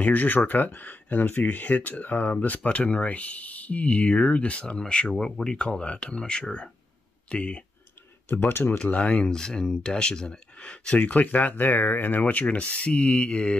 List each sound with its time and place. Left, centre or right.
0.0 s speech: left
8.3 s speech: left
8.7 s speech: left
9.3 s speech: centre
11.0 s speech: left
12.4 s speech: left